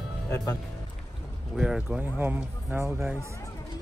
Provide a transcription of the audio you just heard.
We are going home now, guys.